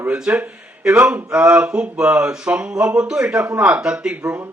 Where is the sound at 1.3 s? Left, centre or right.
Centre.